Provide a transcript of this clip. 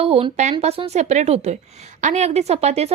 होऊन पॅनपासून सेपरेट होतोय आणि अगदी चपातीचा.